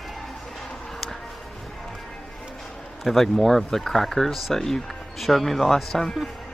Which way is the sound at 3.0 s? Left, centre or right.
Centre.